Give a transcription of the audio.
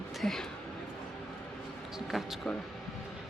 কাজ করা।